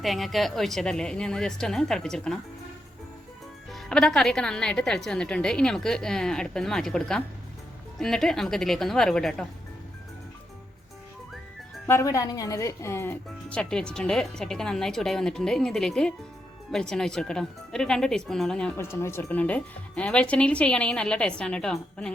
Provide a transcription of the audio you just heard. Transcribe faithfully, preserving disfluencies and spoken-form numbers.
തേങ്ങയൊക്കെ ഒഴിച്ചതല്ലേ, ഇനി ഒന്ന് ജസ്റ്റ് ഒന്ന് തിളപ്പിച്ചെടുക്കണം. അപ്പോൾ ആ കറിയൊക്കെ നന്നായിട്ട് തിളച്ച് വന്നിട്ടുണ്ട്. ഇനി നമുക്ക് അടുപ്പൊന്ന് മാറ്റി കൊടുക്കാം. എന്നിട്ട് നമുക്ക് ഇതിലേക്കൊന്ന് വറവിടാം കേട്ടോ. വറവിടാൻ ഞാനത് ചട്ടി വെച്ചിട്ടുണ്ട്. ചട്ടിയൊക്കെ നന്നായി ചൂടായി വന്നിട്ടുണ്ട്. ഇനി ഇതിലേക്ക് വെളിച്ചെണ്ണ ഒഴിച്ച് കൊടുക്കാം കേട്ടോ. ഒരു രണ്ട് ടീസ്പൂണോളം ഞാൻ വെളിച്ചെണ്ണ ഒഴിച്ച് കൊടുക്കുന്നുണ്ട്. വെളിച്ചെണ്ണയിൽ ചെയ്യുകയാണെങ്കിൽ നല്ല ടേസ്റ്റാണ് കേട്ടോ. അപ്പോൾ നിങ്ങൾ